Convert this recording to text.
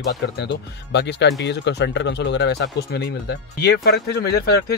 बात करते हैं तो। बाकी इसका इंटीरियर जो सेंटर कंसोल वगैरह वैसा आपको उसमें नहीं मिलता है। ये फर्क थे जो मेजर फर्क थे।